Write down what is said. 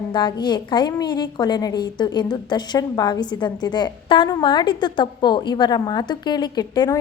ಕೈಮೀರಿ ಕೊಲೆ ನಡೆಯಿತು ಎಂದು ದರ್ಶನ್ ಭಾವಿಸಿದಂತಿದೆ. ತಾನು ಮಾಡಿದ್ದು ತಪ್ಪೋ, ಇವರ ಮಾತು ಕೇಳಿ ಕೆಟ್ಟೆನೋ.